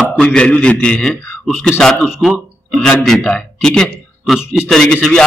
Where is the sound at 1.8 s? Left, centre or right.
Centre.